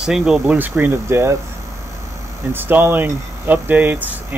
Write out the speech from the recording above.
Single blue screen of death, installing updates.